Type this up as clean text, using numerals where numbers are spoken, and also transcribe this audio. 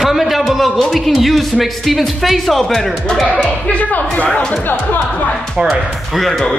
Comment down below what we can use to make Steven's face all better. Okay, here's your phone. Here's your phone. Let's go. Come on, come on. All right, we got to go. We